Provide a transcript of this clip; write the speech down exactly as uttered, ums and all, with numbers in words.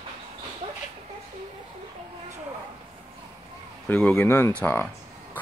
그리고 여기는 자.